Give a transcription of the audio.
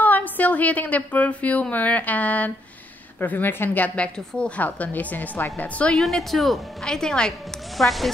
I'm still hitting the Perfumer, and Perfumer can get back to full health condition is like that. So you need to, I think, like practice.